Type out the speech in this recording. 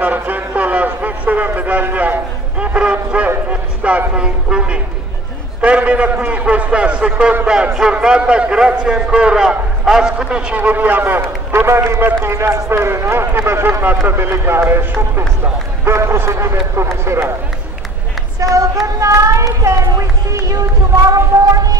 Argento la Svizzera, medaglia di bronzo gli Stati Uniti. Termina qui questa seconda giornata, grazie ancora a Scudi, ci vediamo domani mattina per l'ultima giornata delle gare su pista. Buon proseguimento di serata. So good night and we see you tomorrow morning.